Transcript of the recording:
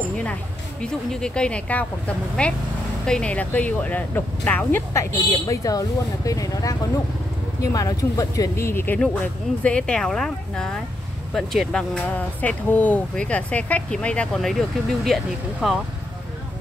Như này, ví dụ như cái cây này cao khoảng tầm 1 mét. Cây này là cây gọi là độc đáo nhất tại thời điểm bây giờ luôn, là cây này nó đang có nụ. Nhưng mà nói chung vận chuyển đi thì cái nụ này cũng dễ tèo lắm. Đấy. Vận chuyển bằng xe thồ với cả xe khách thì may ra còn lấy được, chứ bưu điện thì cũng khó.